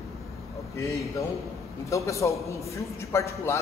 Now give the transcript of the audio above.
Ok, então pessoal, com filtro de particulado.